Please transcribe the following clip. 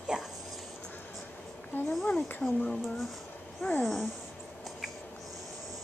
Yeah. I don't want to comb over. Huh.